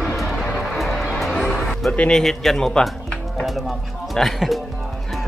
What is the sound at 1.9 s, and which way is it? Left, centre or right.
Speech, centre.